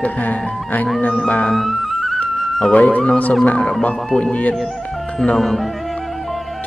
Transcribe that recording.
ថា អញនឹងបានអ្វីក្នុងសំណាក់របស់ពួកញាតិក្នុង